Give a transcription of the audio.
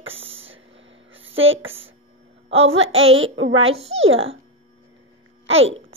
6 over 8 right here. 8.